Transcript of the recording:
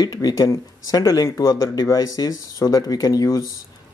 We can send a link to other devices so that we can use.